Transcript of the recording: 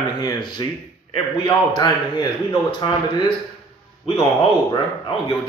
Hands, G. We all diamond hands. We know what time it is. We gonna hold, bro. I don't give a